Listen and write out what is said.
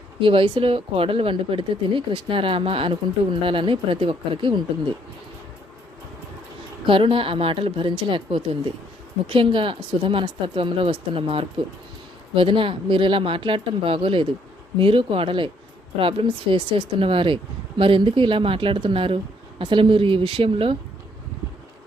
ఈ వయసులో కోడలు వండి పెడితే తిని కృష్ణారామ అనుకుంటూ ఉండాలని ప్రతి ఒక్కరికి ఉంటుంది. కరుణ ఆ మాటలు భరించలేకపోతుంది. ముఖ్యంగా సుధ మనస్తత్వంలో వస్తున్న మార్పు. వదిన, మీరు ఇలా మాట్లాడటం బాగోలేదు. మీరు కోడలే, ప్రాబ్లమ్స్ ఫేస్ చేస్తున్నవారే, మరెందుకు ఇలా మాట్లాడుతున్నారు? అసలు మీరు ఈ విషయంలో